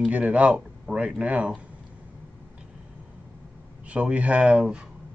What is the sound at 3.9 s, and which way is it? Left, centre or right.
Speech, centre.